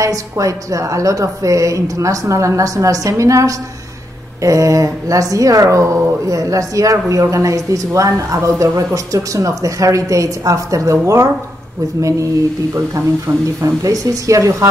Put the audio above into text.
Quite a lot of international and national seminars. Last year we organized this one about the reconstruction of the heritage after the war, with many people coming from different places. Here you have